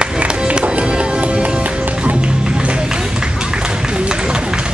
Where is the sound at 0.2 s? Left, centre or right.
Right.